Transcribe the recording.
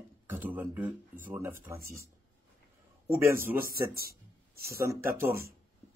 82 09 36 ou bien 07 74.